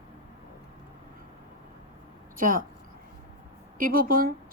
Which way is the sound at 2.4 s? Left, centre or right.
Right.